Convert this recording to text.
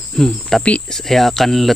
Tapi saya akan